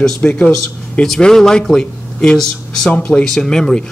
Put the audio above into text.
Because it's very likely is someplace in memory.